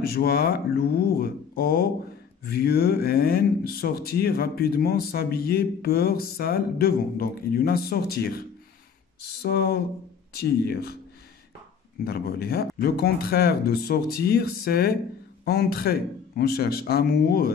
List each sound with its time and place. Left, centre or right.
0.0 s speech: left
12.0 s speech: left